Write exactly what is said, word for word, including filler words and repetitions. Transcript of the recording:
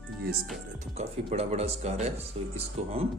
ये स्कार है, तो काफ़ी बड़ा बड़ा स्कार है। सो इसको हम।